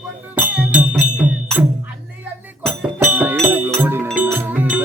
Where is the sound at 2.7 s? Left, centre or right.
Centre.